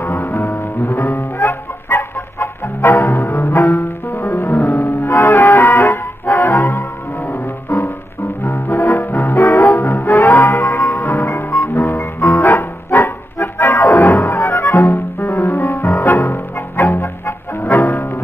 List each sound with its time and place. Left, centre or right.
0.0 s music: left
0.8 s chicken: left
4.6 s music: left
17.7 s bowed string instrument: left